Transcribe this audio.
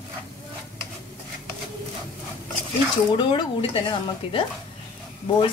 ഈ ചൂടോട് കൂടി തന്നെ നമുക്കിത് ബോൾസ്.